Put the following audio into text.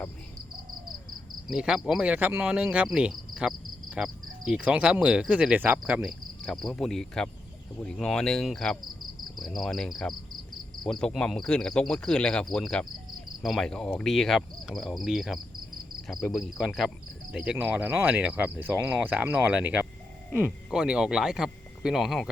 นี่ครับออกมาอีกแล้วครับนอหนึงครับนี่ครับครับอีก2-3มือคือเสด็จซับครับนี่ครับผมพูดอีกครับพูดอีกนอหนึงครับ นอหนึงครับ ฝนตกมาเมื่อคืนก็ตกเมื่อคืนเลยครับฝนครับ หนอใหม่ก็ออกดีครับหน่อใหม่ออกดีครับ ครับไปเบิ่งอีกก่อนครับได้จักนอแล้วเนาะนี่นะครับได้สองนอสามนอแล้วนี่ครับ ก็นี่ออกหลายครับพี่น้องเฮา